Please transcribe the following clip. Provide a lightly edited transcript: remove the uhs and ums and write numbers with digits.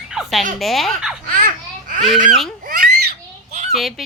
Sunday evening చేపి.